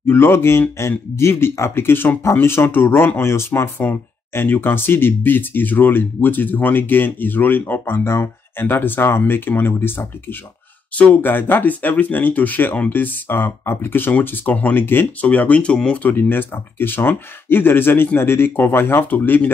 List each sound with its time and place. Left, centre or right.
0.0 s speech: left
11.0 s speech: left
15.2 s speech: left
16.1 s speech: left